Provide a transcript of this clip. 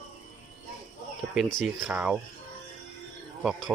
จะเป็นสีขาว ออก